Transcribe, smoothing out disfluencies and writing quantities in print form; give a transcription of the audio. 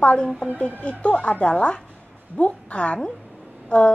Paling penting itu adalah bukan.